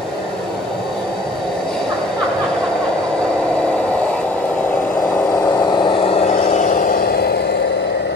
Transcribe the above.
(no speech)